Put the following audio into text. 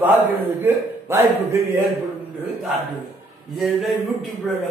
பார்க்கறதுக்கு வாய்ப்புகள் ஏற்படும்ன்றது காட்டுது. இதெல்லாம் யூடியூப்ல.